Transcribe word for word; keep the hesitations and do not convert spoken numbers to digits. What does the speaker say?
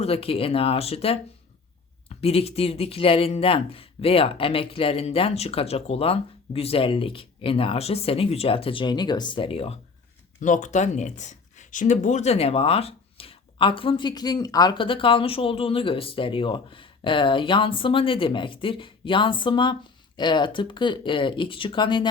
Buradaki enerjide biriktirdiklerinden veya emeklerinden çıkacak olan güzellik enerji seni yücelteceğini gösteriyor. Nokta net. Şimdi burada ne var? Aklın fikrin arkada kalmış olduğunu gösteriyor. Ee, yansıma ne demektir? Yansıma e, tıpkı e, ilk çıkan enerji.